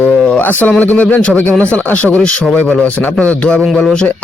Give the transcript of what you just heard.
আসসালামু আলাইকুম এভরিওয়ান, সবাই কেমন আছেন? আশা করি সবাই ভালো আছেন। আপনাদের দোয়া এবং ভালোবাসায়।